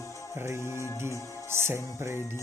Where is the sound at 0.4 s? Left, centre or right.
Right.